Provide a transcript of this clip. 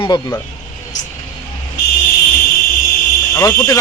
সম্ভব না। আমার প্রতি।